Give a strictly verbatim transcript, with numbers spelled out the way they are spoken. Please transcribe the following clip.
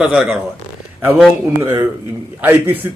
অত্যাচার করা হয় এবং আইপিসি।